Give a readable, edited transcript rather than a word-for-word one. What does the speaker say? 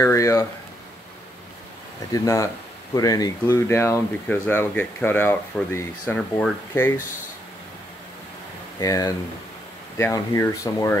Area, I did not put any glue down because that'll get cut out for the centerboard case. And down here somewhere